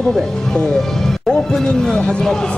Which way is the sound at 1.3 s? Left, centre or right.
Centre.